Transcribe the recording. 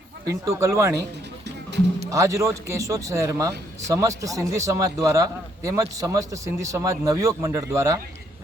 પિન્ટુ કલવાણી. આજરોજ કેશોદ શહેરમાં સમસ્ત સિંધી સમાજ દ્વારા તેમજ સમસ્ત સિંધી સમાજ નવયુવક મંડળ દ્વારા.